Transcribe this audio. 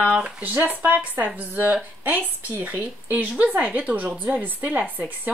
Alors, j'espère que ça vous a inspiré et je vous invite aujourd'hui à visiter la section.